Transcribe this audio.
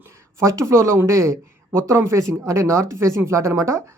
First ఫ్లోర్లో ఉండే ఉత్తరం ఫేసింగ్ అంటే north facing flat అనమాట.